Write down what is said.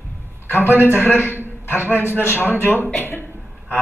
Компани захирал талбай инженер Шоронжав.